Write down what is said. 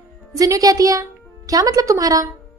जिन्यू कहती है, क्या मतलब तुम्हारा?